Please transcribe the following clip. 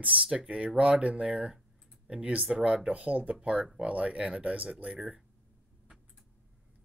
Stick a rod in there and use the rod to hold the part while I anodize it later.